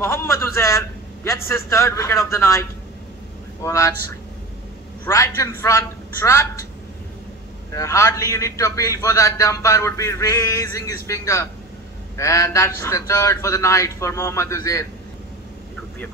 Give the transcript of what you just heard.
Mohammad Uzair gets his third wicket of the night. Well, that's right in front, trapped. Hardly you need to appeal for that. The umpire would be raising his finger. And that's the third for the night for Mohammad Uzair. It would be a